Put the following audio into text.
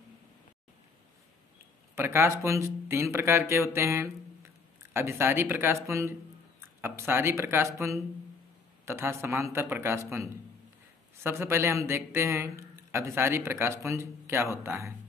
प्रकाश पुंज तीन प्रकार के होते हैं: अभिसारी प्रकाश पुंज, अपसारी प्रकाश पुंज तथा समांतर प्रकाश पुंज। सबसे पहले हम देखते हैं अभिसारी प्रकाश पुंज क्या होता है।